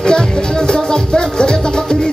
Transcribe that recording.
Terre, de plein sans affaire, de resaka.